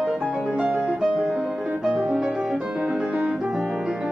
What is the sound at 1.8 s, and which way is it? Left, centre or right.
Music, centre.